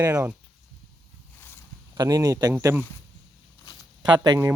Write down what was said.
แน่นอน คันนี้นี่แต่งเต็ม ค่าแต่งนี่